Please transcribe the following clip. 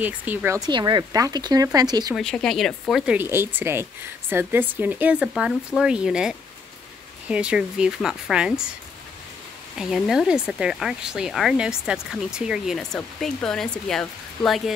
eXp Realty, and we're back at Kiuna Plantation. We're checking out unit 438 today. So this unit is a bottom floor unit. Here's your view from out front. And you'll notice that there actually are no steps coming to your unit. So big bonus if you have luggage.